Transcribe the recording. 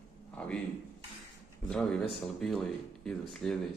A vi zdravi i veseli bili i do sljedećeg.